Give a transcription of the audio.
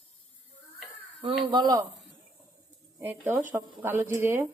বলো। এই তো সব কালো জিরে।